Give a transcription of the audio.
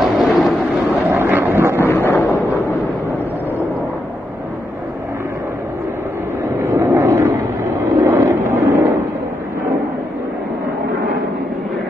(no speech)